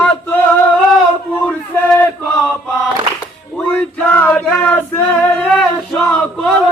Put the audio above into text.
তো পুরছে কপাল, উঠা গেছে সকল।